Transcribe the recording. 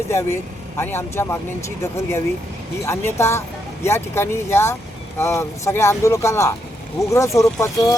द्यावेत आणि आमच्या मागण्यांची दखल घ्यावी. ही अन्यथा या ठिकाणी ह्या सगळ्या आंदोलकांना उग्र स्वरूपाचं.